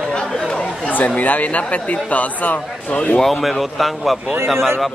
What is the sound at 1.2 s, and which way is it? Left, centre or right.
A man's voice, left.